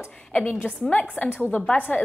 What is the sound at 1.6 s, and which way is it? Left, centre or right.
Speech, left.